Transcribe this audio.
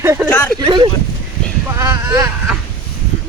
ছাড়।